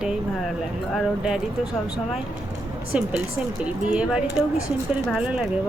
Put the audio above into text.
এটাই ভালো লাগলো। আর ওর ড্যাডি তো সবসময় সিম্পল সিম্পল, বিয়ে বাড়িতেও কি সিম্পল ভালো লাগে?